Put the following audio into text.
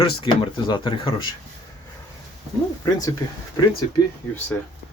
Жорсткі амортизатори хороші. Ну, в принципі, і все.